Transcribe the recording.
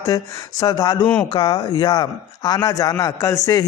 श्रद्धालुओं का यह आना जाना कल से।